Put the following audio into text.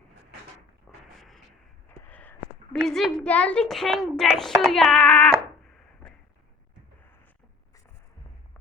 Bizim geldik hem de şuraya.